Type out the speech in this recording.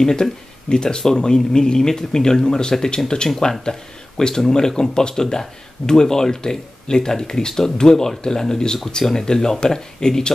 Li trasformo in millimetri, quindi ho il numero 750. Questo numero è composto da due volte l'età di Cristo, due volte l'anno di esecuzione dell'opera e